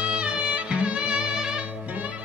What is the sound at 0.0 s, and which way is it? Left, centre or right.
Music, right.